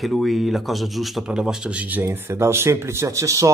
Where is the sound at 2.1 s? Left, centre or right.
Right.